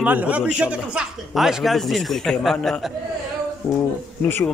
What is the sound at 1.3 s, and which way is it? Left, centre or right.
A man's voice, centre.